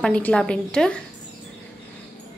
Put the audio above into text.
பண்ணிக்கலாம் அப்படின்ட்டு.